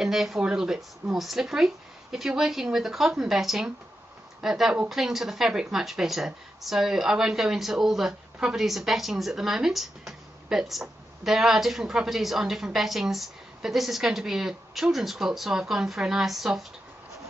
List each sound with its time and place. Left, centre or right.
0.0 s speech: centre